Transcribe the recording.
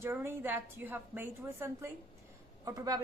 Journey that you have made recently, or probably.